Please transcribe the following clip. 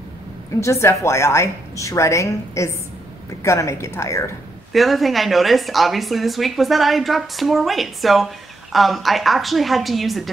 Just FYI, shredding is gonna make you tired. The other thing I noticed, obviously, this week was that I dropped some more weight. So I actually had to use a